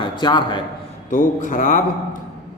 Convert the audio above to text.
है? 4 है। तो खराब।